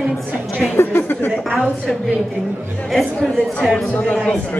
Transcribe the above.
Any changes to the outer building as per the terms of the license.